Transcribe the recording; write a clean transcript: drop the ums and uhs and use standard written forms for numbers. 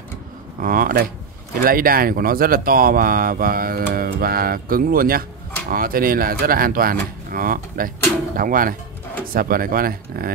Đó, đây, cái lẫy đai này của nó rất là to và cứng luôn nhá. Đó, thế nên là rất là an toàn này. Đó, đây, đóng vào này, sập vào này các bác này. Đấy.